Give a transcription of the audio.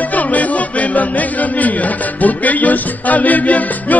Lejos de la negra mía, porque ellos alivian mi